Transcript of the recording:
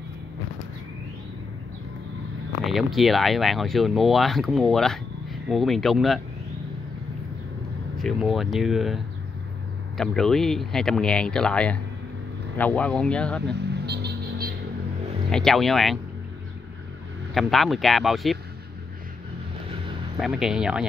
Này giống chia lại các bạn, hồi xưa mình mua cũng mua đó, mua của miền Trung đó. Xưa mua hình như 150, 200 ngàn trở lại à. Lâu quá cũng không nhớ hết nữa. Hải Châu nha các bạn, 180k bao ship. Bán mấy cây nhỏ nhỏ.